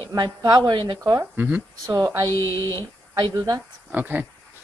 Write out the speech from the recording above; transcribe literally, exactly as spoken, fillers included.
My power in the core. Mm-hmm. So I I do that. Okay.